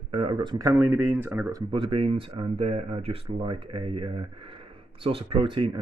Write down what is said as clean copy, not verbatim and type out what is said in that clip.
I've got some cannellini beans and I've got some butter beans, and they are just like a source of protein.